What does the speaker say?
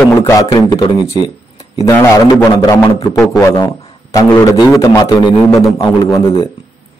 முழுக்க ஆக்கிரமிக்க தொடங்கிச்சு. இதனால அறந்து போன பிராமண பிற்போக்குவாதம் தங்களோட தெய்வத்தை மாற்ற வேண்டிய நிர்பந்தம் அவங்களுக்கு வந்தது.